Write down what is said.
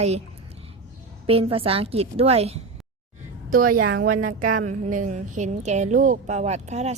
ย เป็นภาษาอังกฤษด้วย ตัวอย่างวรรณกรรม 1 เห็นแก่ลูก ประวัติพระรา